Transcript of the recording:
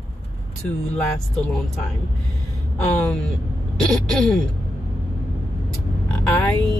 to last a long time. I